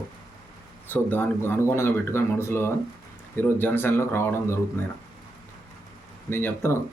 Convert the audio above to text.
So దానికి అనుగుణంగా పెట్టుకొని మనసులో ఈరోజు జనసేనలోకి రావడం జరుగుతుంది. ఆయన నేను చెప్తాను.